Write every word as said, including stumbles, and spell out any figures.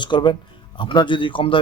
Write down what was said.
করবেন। আপনার যদি কম দামে।